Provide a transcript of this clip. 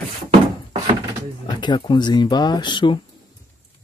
Aqui a cozinha embaixo.